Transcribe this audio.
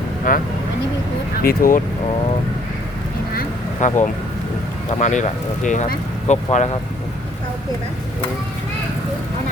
ฮะ อันนี้บลูทูธเอา บีทูธอ๋อ นี่นะ ครับผม ประมาณนี้แหละ โอเคครับครบพอแล้วครับ โอเคไหม อืม เอาไหน